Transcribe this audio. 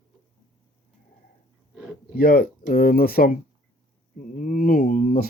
Я ну, на.